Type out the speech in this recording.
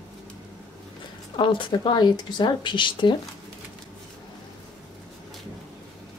Altı da gayet güzel pişti.